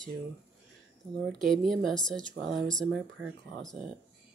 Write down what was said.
The Lord gave me a message while I was in my prayer closet.